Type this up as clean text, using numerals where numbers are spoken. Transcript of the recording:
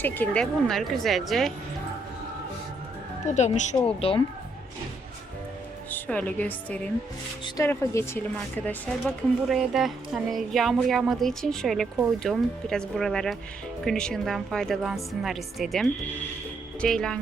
Şekilde bunları güzelce budamış oldum. Şöyle göstereyim. Şu tarafa geçelim arkadaşlar. Bakın buraya da hani yağmur yağmadığı için şöyle koydum. Biraz buralara gün ışığından faydalansınlar istedim. Ceylan.